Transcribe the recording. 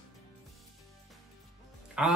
あ。